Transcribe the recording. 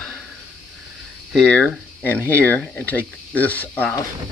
Here and here, and take this off.